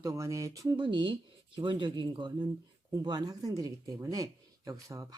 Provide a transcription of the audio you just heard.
동안에 충분히 기본적인 거는 공부한 학생들이기 때문에 여기서.